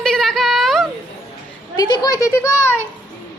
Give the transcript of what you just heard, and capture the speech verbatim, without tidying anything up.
দিকে দেখাও। তিতি কই, তিতি কই?